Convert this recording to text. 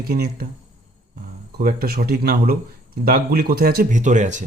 এঁকে নিই একটা, খুব একটা সঠিক না হলেও দাগগুলি কোথায় আছে? ভেতরে আছে।